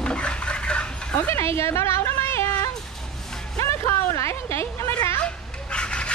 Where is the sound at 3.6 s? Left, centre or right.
Left.